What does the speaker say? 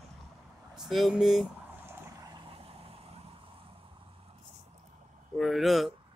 Feel me? Word up.